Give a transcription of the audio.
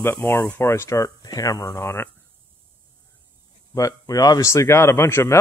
Bit more before I start hammering on it. But we obviously got a bunch of metal.